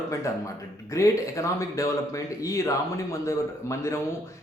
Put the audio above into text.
అనమాట, great economic development. ఈ రాముని మందిరము.